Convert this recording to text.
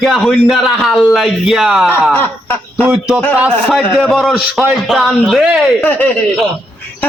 হইনারা হাল লাগিয়া তুই তো তার সাইতে বড় শয়তান রে।